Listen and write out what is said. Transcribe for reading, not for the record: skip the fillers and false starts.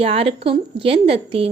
யாருக்கும் எந்த தீங்கும்.